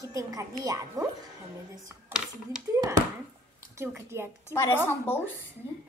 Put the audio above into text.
Aqui tem um cadeado. Ai, meu Deus, se eu conseguir tirar, né? Aqui um cadeado que parece uma bolsinha.